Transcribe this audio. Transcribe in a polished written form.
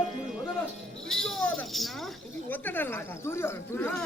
Duryodhanan. ஒத்தடல்ல. Duryodhanan.